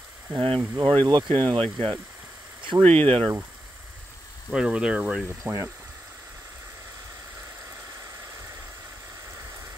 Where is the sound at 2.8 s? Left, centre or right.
Left.